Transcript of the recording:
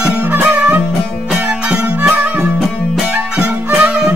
(no speech)